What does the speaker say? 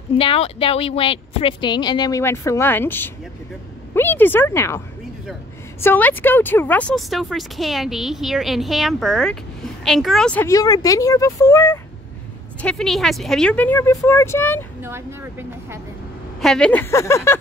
Now that we went thrifting and then we went for lunch, Yep. We need dessert now. We need dessert. So let's go to Russell Stover's Candy here in Hamburg. And girls, have you ever been here before? Tiffany has. Have you ever been here before, Jen? No, I've never been to heaven. Heaven?